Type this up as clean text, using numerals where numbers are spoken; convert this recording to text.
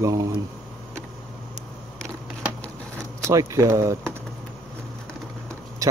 Gone. It's like